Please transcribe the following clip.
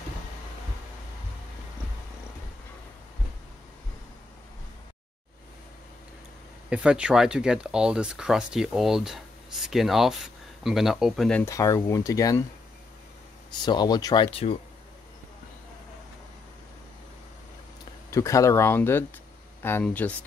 If I try to get all this crusty old skin off, I'm gonna open the entire wound again. So I will try to cut around it and just